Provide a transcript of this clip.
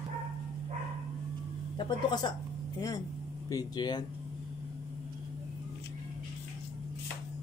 Dapat to ka sa... Ayan. Video yan.